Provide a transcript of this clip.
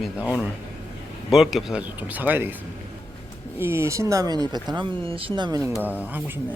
오늘 먹을 게 없어가지고 좀 사가야 되겠습니다. 이 신라면이 베트남 신라면인가 한국 신라면?